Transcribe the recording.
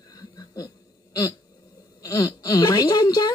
Makichancha.